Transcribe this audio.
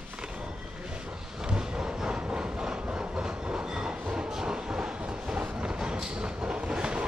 (no speech)